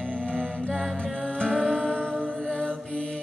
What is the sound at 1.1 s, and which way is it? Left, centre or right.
Music, left.